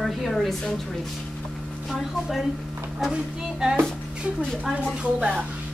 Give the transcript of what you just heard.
Here recently. I hope everything ends quickly. I won't go back.